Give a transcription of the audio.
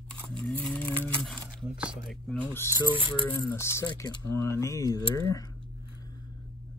And looks like no silver in the second one either.